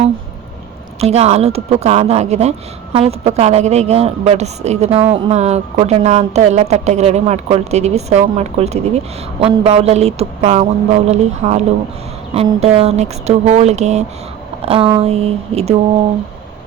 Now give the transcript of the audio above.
ಈಗ ಹಾಲು ತುಪ್ಪ ಕಾದಾಗಿದೆ, ಹಾಲು ತುಪ್ಪ ಕಾದಾಗಿದೆ. ಈಗ ಇದನ್ನು ಕೊಡೋಣ ಅಂತ ಎಲ್ಲ ತಟ್ಟೆಗೆ ರೆಡಿ ಮಾಡ್ಕೊಳ್ತಿದ್ದೀವಿ, ಸರ್ವ್ ಮಾಡ್ಕೊಳ್ತಿದ್ದೀವಿ. ಒಂದು ಬೌಲಲ್ಲಿ ತುಪ್ಪ, ಒಂದು ಬೌಲಲ್ಲಿ ಹಾಲು ಆ್ಯಂಡ್ ನೆಕ್ಸ್ಟು ಹೋಳಿಗೆ, ಇದು.